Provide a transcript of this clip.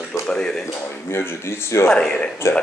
Il tuo parere? No, il mio giudizio... Parere. Cioè,